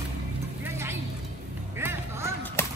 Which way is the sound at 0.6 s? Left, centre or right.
Centre.